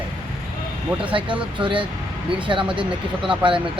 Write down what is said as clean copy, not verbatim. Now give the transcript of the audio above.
Motorcycle चोऱ्या बीड शहरामध्ये नक्कीच होताना पाहायला मिळतात.